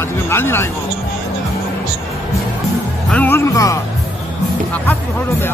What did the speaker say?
지금 난리나 이거. 아니 오십니까? 아, 파스도 서울던데.